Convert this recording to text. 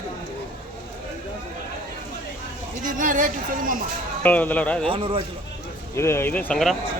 இது என்ன ரேட்டு சொல்லுமாமா? தலைவரா இது? 400 ரூபா கிலோ. இது சங்கரா?